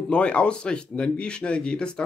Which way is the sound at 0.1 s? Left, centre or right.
Left.